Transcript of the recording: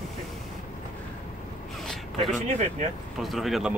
Tego się nie wytnie. Pozdrowienia dla